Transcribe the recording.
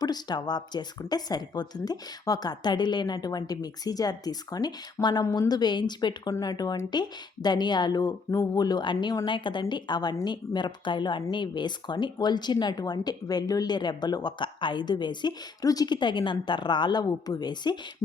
ఇప్పుడు stove off చేసుకుంటే సరిపోతుంది. ఒక తడి లేనటువంటి మిక్సీ జార్ తీసుకొని మనం ముందు వేయించి పెట్టుకున్నటువంటి ధనియాలు, నువ్వులు అన్నీ ఉన్నాయి కదండి, అవన్నీ మిరపకాయలు అన్నీ వేసుకొని ఒలిచినటువంటి వెల్లుల్లి రెబ్బలు ఒక 5 వేసి రుచికి తగినంత రాళ్ళ ఉప్పు వేసి.